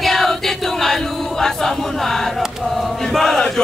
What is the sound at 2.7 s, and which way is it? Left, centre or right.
Chant, centre.